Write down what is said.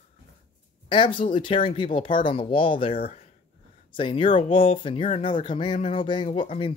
Absolutely tearing people apart on the wall there, saying you're a wolf and you're another commandment obeying a wolf. I mean,